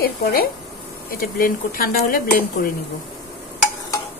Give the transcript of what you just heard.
এরপরে এটা ব্লেন্ড, ঠান্ডা হলে ব্লেন্ড করে নিব।